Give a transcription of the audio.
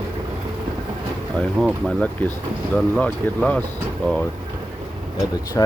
I hope my luggage don't get lost or at the